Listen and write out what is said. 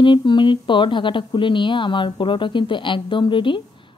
Minute পর ঢাকাটা খুলে নিয়ে আমার পোলাওটা কিন্তু একদম রেডি।